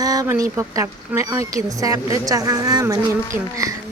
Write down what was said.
มื้อนี้พบกับแม่อ้อยกินแซ่บเด้อจ้ามื้อนี้มากิน